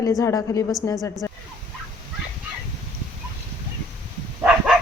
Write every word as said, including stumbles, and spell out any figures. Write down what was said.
झाडाखाली बसण्यासाठी.